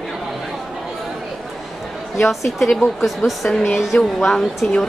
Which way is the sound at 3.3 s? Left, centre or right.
Centre.